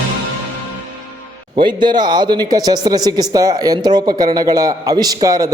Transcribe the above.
ವೈದ್ಯರ ಆಧುನಿಕ ಶಸ್ತ್ರಚಿಕಿತ್ಸಾ ಯಂತ್ರೋಪಕರಣಗಳ ಆವಿಷ್ಕಾರದ.